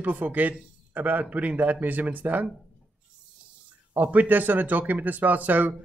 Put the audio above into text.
People forget about putting that measurements down. I'll put this on a document as well. So